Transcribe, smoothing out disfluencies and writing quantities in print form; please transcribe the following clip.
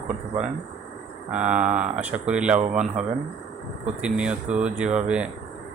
করতে পারেন। আশা করি লাভবান হবেন। প্রতিনিয়ত যেভাবে।